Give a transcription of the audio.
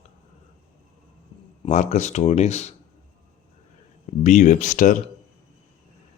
Marcus Stoinis, B Webster.